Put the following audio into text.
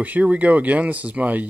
Here we go again. This is my